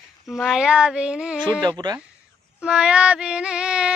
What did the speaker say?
মায়াবিনী। সুর দাও পুরা। মায়াবিনী।